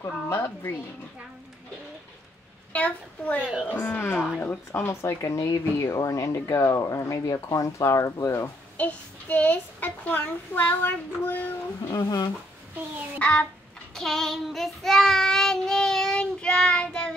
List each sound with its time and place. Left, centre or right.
0.3 s speech: left
2.7 s a child's voice: centre
4.7 s speech: left
8.7 s a child's voice: centre
11.9 s speech: left
13.2 s a child's voice: centre
13.9 s child singing: centre